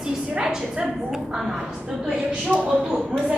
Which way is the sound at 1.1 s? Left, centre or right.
Centre.